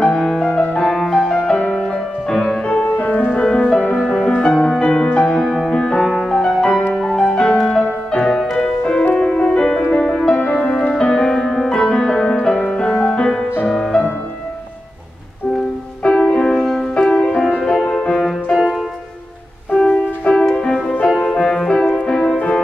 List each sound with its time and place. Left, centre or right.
0.0 s music: centre
0.5 s music: left
0.8 s music: centre
2.6 s music: left
3.3 s music: centre
6.0 s music: centre
16.0 s music: left
19.7 s music: left